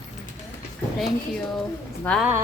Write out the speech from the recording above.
Thank you. Bye.